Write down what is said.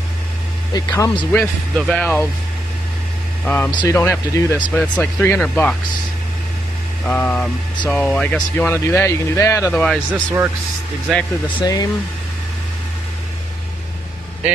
It comes with the valve, so you don't have to do this, but it's like 300 bucks. So I guess if you want to do that, you can do that. Otherwise, this works exactly the same.